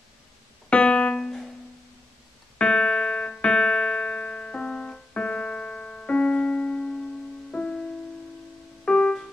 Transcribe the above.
(no speech)